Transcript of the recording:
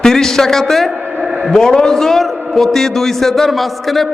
30 টাকাতে বড় জোর প্রতি দুই সেজদার মাঝখানে।